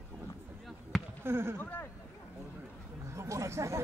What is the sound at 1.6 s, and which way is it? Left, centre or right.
Speech, left.